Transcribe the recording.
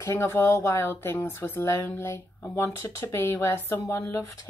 King of all wild things was lonely and wanted to be where someone loved